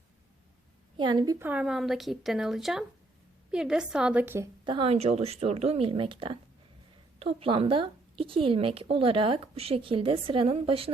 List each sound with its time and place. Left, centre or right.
0.9 s a woman's voice: centre
4.6 s a woman's voice: centre